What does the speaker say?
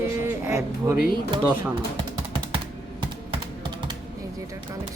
1 ভরি 10 আনা। এই যে এটা।